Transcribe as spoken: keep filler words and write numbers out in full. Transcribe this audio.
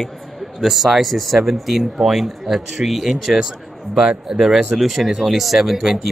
The size is seventeen point three inches, but the resolution is only seven twenty.